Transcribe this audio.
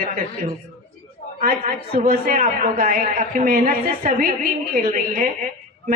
करती हूँ। आज सुबह से आप लोग आए, काफी मेहनत से सभी टीम खेल रही है।